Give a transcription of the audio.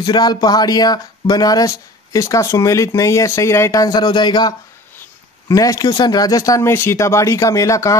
Israel पहाड़ियाँ, बनारस, इसका सुमेलित नहीं है, सही राइट आंसर हो जाएगा। नेक्स्ट क्वेश्चन, राजस्थान में सीताबाड़ी का मेला कहाँ